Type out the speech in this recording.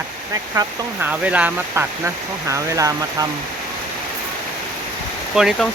นะครับ ต้องหาเวลามาตัดนะ ต้องหาเวลามาทำ พวกนี้ต้อง